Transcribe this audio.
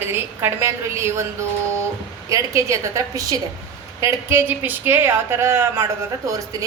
ಕಡಿಮೆ ಅಂದರೂ ಇಲ್ಲಿ ಒಂದು 2 ಕೆಜಿ ಹತ್ತತ್ರ ಫಿಶ್ ಇದೆ. 2 ಕೆಜಿ ಫಿಶ್ಗೆ ಯಾವ ಥರ ಮಾಡೋದು ಅಂತ ತೋರಿಸ್ತೀನಿ.